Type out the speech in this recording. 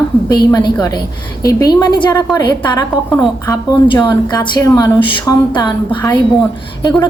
বেইমানি করে। এই বেইমানি যারা করে তারা কখনো আপনজন, কাছের মানুষ, সন্তান, ভাই বোন এগুলো।